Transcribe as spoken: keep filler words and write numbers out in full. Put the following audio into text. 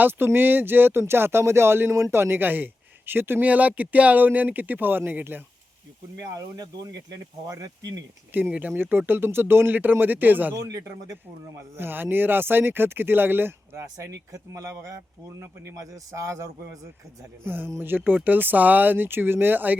आज तुम्ही जे तुमच्या हातामध्ये all in one tonic आहे, हे तुम्ही याला किती आळवणी आणि किती फवारणी घेतल्या? एकूण मी आळवण्या दोन घेतल्या आणि फवारण्या तीन घेतल्या. तीन घेतल्या, म्हणजे टोटल तुमचं दोन लिटरमध्ये ते झालं. दोन- दोन लिटर मध्ये पूर्ण माझं झालं. हा, आणि रासायनिक खत किती लागले? रासायनिक खत मला बघा पूर्णपणे माझं सहा हजार रुपये माझं खत झालेलं आहे. हा, म्हणजे टोटल सहा आणि चोवीस म्हणजे एक.